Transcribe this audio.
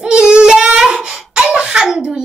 بسم الله، الحمد.